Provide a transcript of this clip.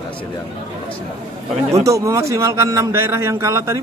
Hasil yang maksimal. Untuk memaksimalkan 6 daerah yang kalah tadi.